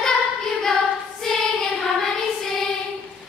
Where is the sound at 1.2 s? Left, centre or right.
Centre.